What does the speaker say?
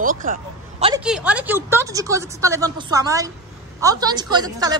Boca. Olha aqui o tanto de coisa que você tá levando pra sua mãe. Olha o tanto de coisa que você tá levando.